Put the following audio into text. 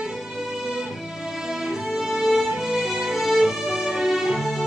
(no speech)